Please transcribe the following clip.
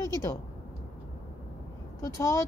설기도. 또 저.